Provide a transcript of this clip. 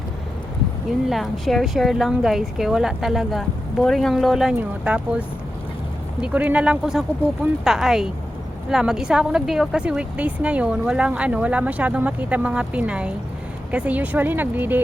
Yun lang, share-share lang guys, kaya wala talaga. Boring ang lola nyo. Tapos, hindi ko rin alam kung saan ko pupunta ay. Wala, mag-isa ako nag-day off kasi weekdays ngayon. Walang ano, wala masyadong makita mga Pinay. Kasi usually nag-day